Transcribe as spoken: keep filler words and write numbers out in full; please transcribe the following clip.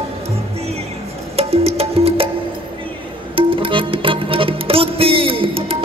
Tutti.